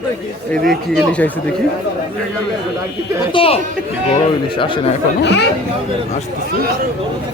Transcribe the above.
এইদিকে কি ইলিশ আইছে দেখি। বড় ইলিশ আসে না এখনো, আসতেছে।